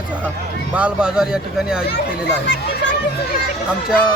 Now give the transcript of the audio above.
बाल बाजार या ठिकाणी आयोजित केलेला आहे. आमच्या.